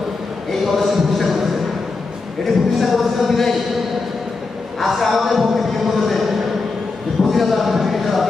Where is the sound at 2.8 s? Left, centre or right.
Centre.